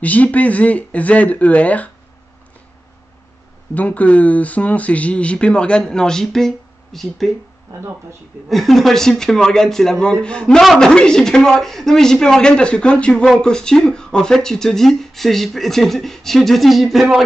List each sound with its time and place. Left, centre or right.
0.0 s speech: centre
3.7 s speech: centre
8.5 s speech: centre